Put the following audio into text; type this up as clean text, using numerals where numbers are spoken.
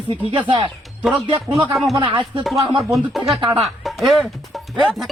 ঠিক আছে, তোর দিয়ে কোনো কাম হবে না। আজকে তোরা আমার বন্ধুর থেকে কাটা। এ এ।